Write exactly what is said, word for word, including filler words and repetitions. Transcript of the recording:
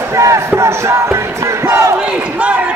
Police murder.